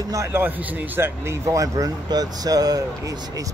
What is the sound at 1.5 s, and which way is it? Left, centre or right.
Speech, right.